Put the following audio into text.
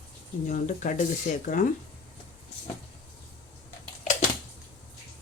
கொஞ்சோண்டு கடுகு சேர்க்குறோம்.